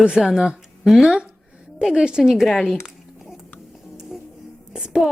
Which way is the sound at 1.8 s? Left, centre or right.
Centre.